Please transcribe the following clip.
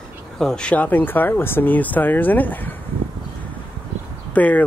A shopping cart with some used tires in it. Barely.